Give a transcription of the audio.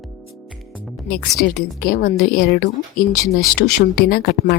Next ಇದಕ್ಕೆ ಒಂದು 2 ಇಂಚಿನಷ್ಟು ಶುಂಠಿನ cut.